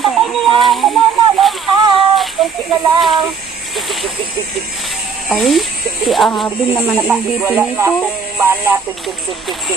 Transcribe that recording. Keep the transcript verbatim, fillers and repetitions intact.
Patay niya yan! Banana! One up! Kunti na lang. Ay, si Abin naman M V P Wala na nito. akong mana. Tig, tig, tig, tig, tig.